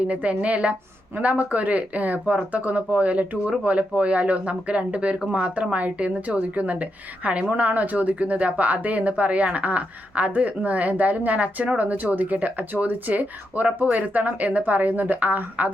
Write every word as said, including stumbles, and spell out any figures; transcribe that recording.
പിന്നെ തന്നെയല്ല, നമുക്കൊരു പുറത്തൊക്കെ ഒന്ന് പോയാലോ, ടൂറ് പോലെ പോയാലോ, നമുക്ക് രണ്ടുപേർക്കും മാത്രമായിട്ട് എന്ന് ചോദിക്കുന്നുണ്ട്. ഹണിമൂണാണോ ചോദിക്കുന്നത്? അപ്പോൾ അതേ എന്ന് പറയാണ്. ആ അത് എന്തായാലും ഞാൻ അച്ഛനോടൊന്ന് ചോദിക്കട്ടെ, ചോദിച്ച് ഉറപ്പ് വരുത്തണം എന്ന് പറയുന്നുണ്ട്. ആ അത്.